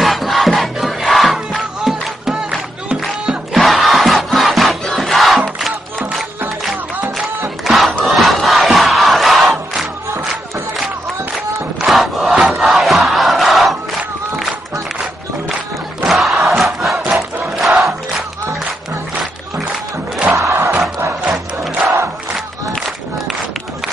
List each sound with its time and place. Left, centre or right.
0.0 s crowd: centre
5.6 s music: centre
7.6 s crowd: centre
11.8 s crowd: centre
16.0 s crowd: centre
20.3 s crowd: right
21.3 s music: centre